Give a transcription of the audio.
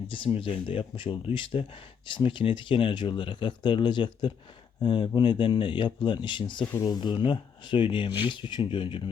Cisim üzerinde yapmış olduğu işte cisme kinetik enerji olarak aktarılacaktır. Bu nedenle yapılan işin sıfır olduğunu söyleyemeyiz. Üçüncü öncülümüz.